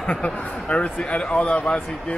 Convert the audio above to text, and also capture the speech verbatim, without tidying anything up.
Everything and all the advice he gave.